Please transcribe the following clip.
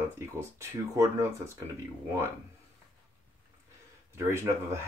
Notes equals 2 quarter notes, that's going to be 1. The duration of a